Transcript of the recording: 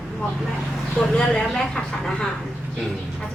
หมอแม่ตรวจเลือดแล้วแม่ขาดสารอาหาร อืม